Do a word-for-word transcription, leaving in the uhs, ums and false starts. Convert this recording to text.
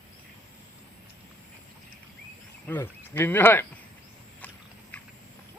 เออกินได้